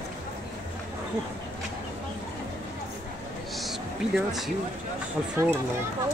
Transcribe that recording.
Spinaci al forno.